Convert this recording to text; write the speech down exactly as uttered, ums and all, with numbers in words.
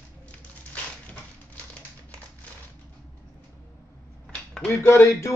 We've got a dual.